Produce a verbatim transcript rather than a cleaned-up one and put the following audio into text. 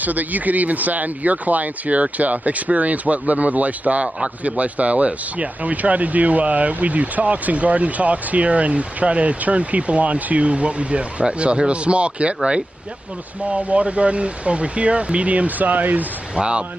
So that you could even send your clients here to experience what living with a lifestyle, aquascape lifestyle is. Yeah, and we try to do, uh, we do talks and garden talks here and try to turn people on to what we do. Right, we so here's a small kit, right? Yep, little small water garden over here, medium size. Wow.